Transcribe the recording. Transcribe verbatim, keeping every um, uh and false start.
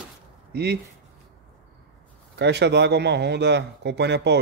E caixa d'água marrom da Companhia Paulista.